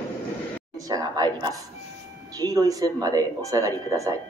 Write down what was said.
電車が参ります。黄色い線までお下がりください。